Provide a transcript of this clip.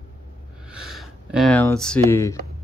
And let's see.